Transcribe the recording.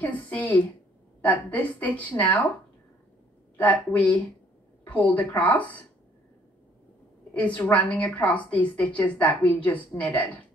You can see that this stitch now that we pulled across is running across these stitches that we just knitted.